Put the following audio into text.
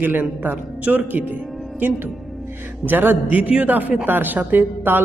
গেলেন তার চরকিতে। কিন্তু যারা দ্বিতীয় দাফে তার সাথে তাল